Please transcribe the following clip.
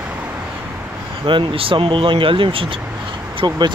Ben İstanbul'dan geldiğim için çok beter.